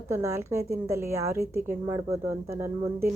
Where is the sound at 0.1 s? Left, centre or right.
Centre.